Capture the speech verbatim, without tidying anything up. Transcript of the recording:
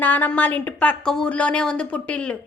నానమ్మ ఇంటి పక్క ఊర్లోనే ఉంది పుట్టిల్లు.